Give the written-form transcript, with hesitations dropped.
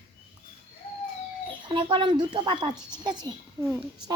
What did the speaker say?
এখানে কলম দুটো পাতা আছে, ঠিক আছে? হুম।